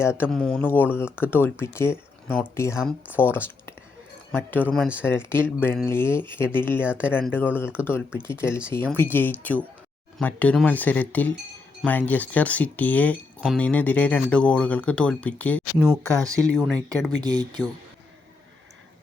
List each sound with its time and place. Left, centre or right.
0.2 s speech: centre
5.0 s speech: centre
17.2 s speech: centre